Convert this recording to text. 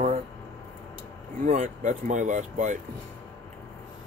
All right, that's my last bite.